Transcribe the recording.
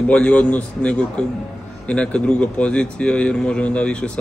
Bolji odnos nego kad je neka druga pozicija, jer može on da više.